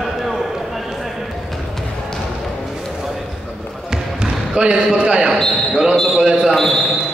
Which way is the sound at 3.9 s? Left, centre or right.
Right.